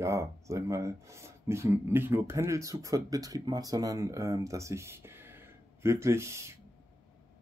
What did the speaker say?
Ja, sag ich mal, nicht nur Pendelzugbetrieb mache, sondern dass ich wirklich